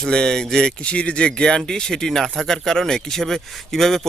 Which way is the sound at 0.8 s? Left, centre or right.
Left.